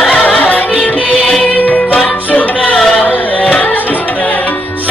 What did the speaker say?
Achyuta.